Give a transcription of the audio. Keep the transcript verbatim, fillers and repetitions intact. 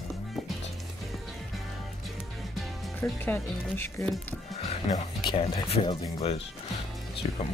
Kurt can't English good. No, he can't. I failed English. So you put